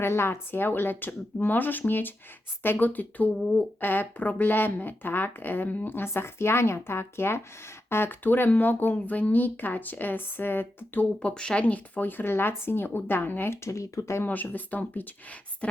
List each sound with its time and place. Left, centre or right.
0.0 s speech: left
11.2 s speech: centre
11.6 s speech: left
13.5 s speech: left
14.3 s speech: left